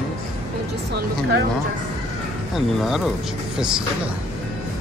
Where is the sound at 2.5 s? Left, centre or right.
Centre.